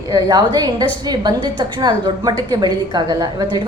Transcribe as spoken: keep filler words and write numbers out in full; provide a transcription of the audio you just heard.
ಯಾವುದೇ ಇಂಡಸ್ಟ್ರಿ ಬಂದಿದ ತಕ್ಷಣ ಅದು ದೊಡ್ಡ ಮಟ್ಟಕ್ಕೆ ಬೆಳಿಲಿಕ್ಕಾಗಲ್ಲ. ಇವತ್ತು.